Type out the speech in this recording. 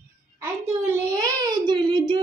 Ay, duli, duli, duli.